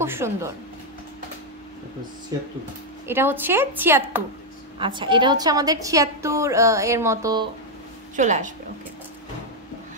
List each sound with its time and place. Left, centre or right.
0.0 s a woman's voice: centre
3.1 s a woman's voice: centre
8.2 s a woman's voice: right